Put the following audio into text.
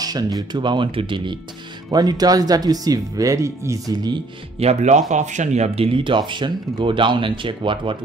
YouTube, I want to delete. When you touch that, you see very easily you have lock option, you have delete option. Go down and check what.